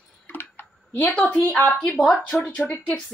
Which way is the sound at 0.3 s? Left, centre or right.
Left.